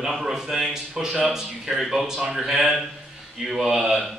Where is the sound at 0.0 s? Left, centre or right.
Centre.